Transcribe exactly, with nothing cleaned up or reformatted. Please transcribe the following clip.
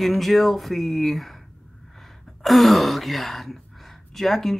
And Jilfy. Oh, God. Jack and